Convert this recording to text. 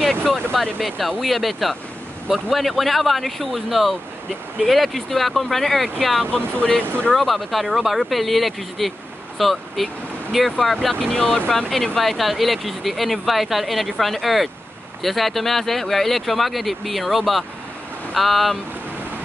Throughout the body better, way better. But when you have on the shoes now, the electricity will come from the earth can't come through the rubber, because the rubber repel the electricity. So it therefore blocking you out from any vital electricity, any vital energy from the earth. So you say to me, I say, we are electromagnetic being, rubber.